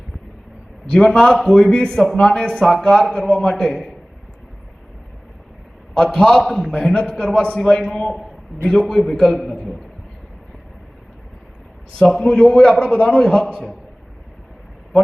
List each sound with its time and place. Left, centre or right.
0.9 s a man's voice: centre
5.9 s a man's voice: centre
11.9 s a man's voice: centre
13.2 s a man's voice: centre